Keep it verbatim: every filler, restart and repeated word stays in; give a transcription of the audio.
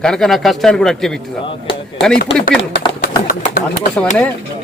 కనుక నా కష్టాన్ని కూడా అట్టే పెట్టినారు. కానీ ఇప్పుడు ఇప్పిర్రు. అందుకోసమనే.